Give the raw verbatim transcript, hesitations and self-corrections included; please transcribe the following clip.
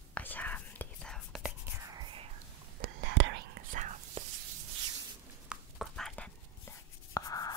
Euch haben diese Finger Lettering Sounds gefallen.